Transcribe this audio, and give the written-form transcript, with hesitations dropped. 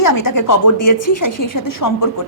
আমি তাকে কবর দিয়েছি, সেই সাথে সম্পর্ক।